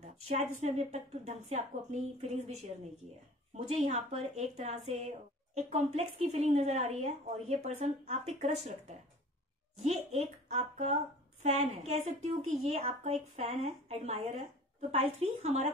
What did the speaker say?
शायद इसने अभी अब तक तो ढंग से आपको अपनी फीलिंग्स भी शेयर नहीं की है। मुझे यहाँ पर एक तरह से एक कॉम्प्लेक्स की फीलिंग नजर आ रही है और ये पर्सन आप पे क्रश रखता है। ये एक आपका फैन है, कह सकती हूँ कि ये आपका एक फैन है, एडमायर है। तो पाइल 3 हमारा।